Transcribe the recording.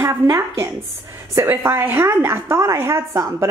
Have napkins. So if I hadn't, I thought I had some, but